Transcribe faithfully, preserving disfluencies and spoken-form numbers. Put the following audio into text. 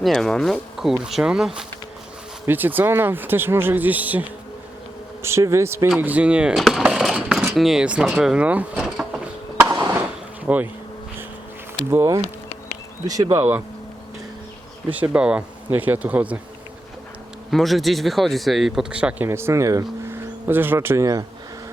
Nie ma, no kurczę, ona... Wiecie co, ona też może gdzieś się przy wyspie nigdzie nie, nie jest na pewno. Oj. Bo by się bała. By się bała, jak ja tu chodzę. Może gdzieś wychodzi sobie i pod krzakiem jest, no nie wiem. Chociaż raczej nie.